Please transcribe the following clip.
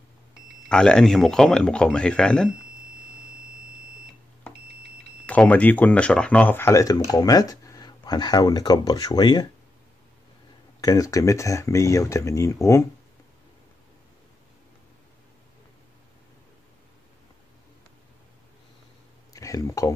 على أنهي مقاومة؟ المقاومة هي فعلا المقاومة دي كنا شرحناها في حلقة المقاومات، وهنحاول نكبر شوية. كانت قيمتها 180 أوم. المقاومة.